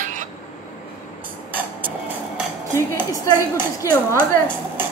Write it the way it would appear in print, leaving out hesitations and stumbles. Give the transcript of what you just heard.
ठीक है, इस तरह की कुछ इसकी आवाज़ है।